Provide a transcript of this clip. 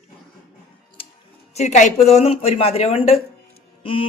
ഇച്ചിരി കയ്പ്പ് തോന്നും, ഒരു മധുരമുണ്ട്.